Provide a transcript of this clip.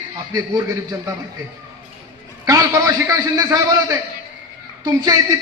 आपली गोरगरीब जनता भरते. काल परवा श्रीकांत शिंदे साहेब आले होते तुमच्या इथे.